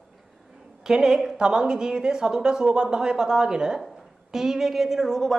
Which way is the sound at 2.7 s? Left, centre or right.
Right.